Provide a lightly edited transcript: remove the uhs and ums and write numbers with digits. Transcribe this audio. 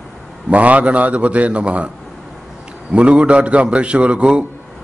మహాగణాధిపతే నమః. mulugu.com ప్రేక్షకులకు